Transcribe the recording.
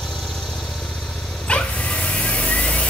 (no speech)